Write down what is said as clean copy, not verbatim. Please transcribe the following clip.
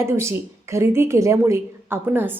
दिवशी खरेदी केल्यामुळे आपणास.